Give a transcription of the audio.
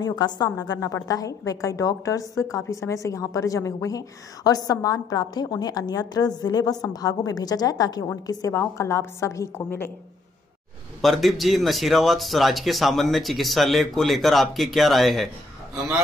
का सामना करना पड़ता है। वे कई डॉक्टर्स काफी समय से यहां पर जमे हुए हैं और सम्मान प्राप्त है। उन्हें अन्यत्र जिले व संभागों में भेजा जाए ताकि उनकी सेवाओं का लाभ सभी को मिले। प्रदीप जी, नसीराबाद राजकीय सामान्य चिकित्सालय को लेकर आपकी क्या राय है? हमारा।